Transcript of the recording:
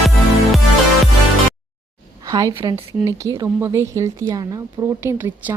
Hi friends, இன்றைக்கி ரொம்பவே ஹெல்த்தியான ப்ரோட்டீன் ரிச்சான.